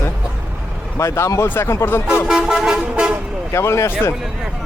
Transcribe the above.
ভাই দাম বলছে এখন পর্যন্ত? কেবল নিয়ে আসছেন?